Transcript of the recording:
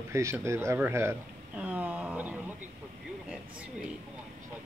Patient they've ever had. Oh, that's sweet.